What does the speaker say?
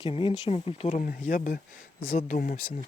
Якими іншими культурами я би задумався над.